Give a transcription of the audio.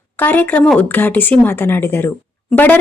ಕಾರ್ಯಕ್ರಮ ಉದ್ಘಾಟಿಸಿ ಮಾತನಾಡಿದರು. ಬಡ.